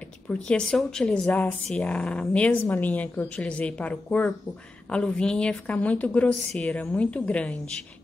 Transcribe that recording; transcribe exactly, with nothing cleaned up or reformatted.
Porque se eu utilizasse a mesma linha que eu utilizei para o corpo, a luvinha ia ficar muito grosseira, muito grande.